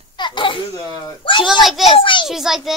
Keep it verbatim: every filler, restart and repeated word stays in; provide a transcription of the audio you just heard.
Don't do that. She went like this. She was like this.